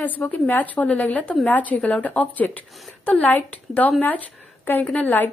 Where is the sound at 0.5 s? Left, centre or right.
Left.